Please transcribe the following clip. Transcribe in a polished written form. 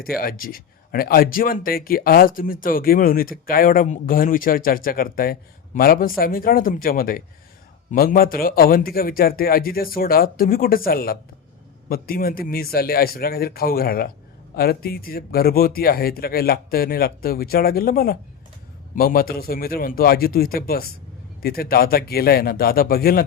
ते आजी. आणि आजी म्हणते की आज तुम्ही चौघे मिळून इथे काय एवढा गहन विषयावर चर्चा करताय, मला पण सामील करा ना तुमच्यामध्ये. मग मात्र अवंतिका विचारते, आजी ते सोडा, तुम्ही कुठे चाललात? मग ती म्हणते, मी चालले ऐश्वर्या काहीतरी खाऊ घालायला. अरे ती तिच्या गर्भवती आहे, तिला काही लागतं नाही लागतं विचार लागेल ना मला. मग मात्र सौमित्र म्हणतो, आजी तू इथे बस, तिथे दादा गेलाय ना, दादा बघेल ना.